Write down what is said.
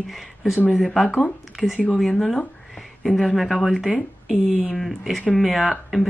Los hombres de Paco, que sigo viéndolo mientras me acabo el té, y es que me ha empezado.